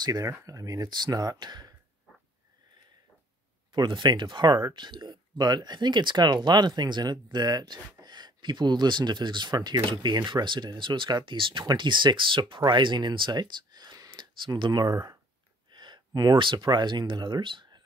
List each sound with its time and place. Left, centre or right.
0.0 s speech: right
3.7 s speech: right
15.7 s a sound: right
16.3 s speech: right